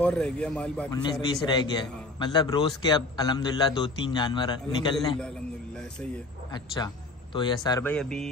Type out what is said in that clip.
और रह गया माल, बाकी 19-20 रह गया है। हाँ। मतलब रोज के अब अल्हम्दुलिल्लाह 2-3 जानवर निकल रहे हैं। अल्हम्दुलिल्लाह ऐसा ही है। अच्छा, तो यसार भाई अभी।